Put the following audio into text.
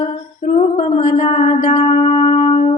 रूप मला दाव.